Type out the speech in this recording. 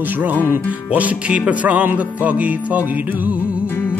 Was wrong was to keep her from the foggy, foggy dew.